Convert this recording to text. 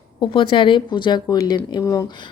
উপচারে পূজা করিলেন এবং।